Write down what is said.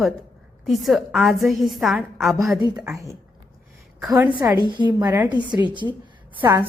तिचं आजही स्थान अबाधित आहे. खण साडी ही मराठी स्त्रीची.